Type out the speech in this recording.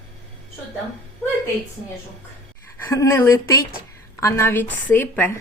Що там? Летить сніжок. Не летить, а навіть сипе.